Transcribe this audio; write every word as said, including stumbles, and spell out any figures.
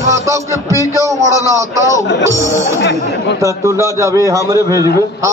आता कि पी के उमड़ना आता। त तू ना जाबे, हमरे भेजबे।